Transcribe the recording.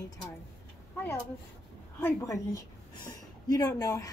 Time. Hi, Elvis. Hi, buddy. You don't know.